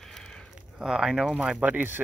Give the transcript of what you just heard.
I know my buddies